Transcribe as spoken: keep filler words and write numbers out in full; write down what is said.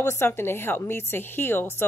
Was something that helped me to heal. So.